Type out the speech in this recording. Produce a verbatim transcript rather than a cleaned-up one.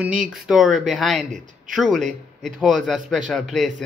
Unique story behind it. Truly, it holds a special place.